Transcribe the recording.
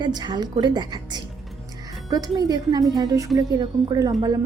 ঝাল করে দেখাচ্ছি। প্রথমেই দেখুন, আমি ঢ্যাঁড়সগুলোকে এরকম করে লম্বা লম্বা।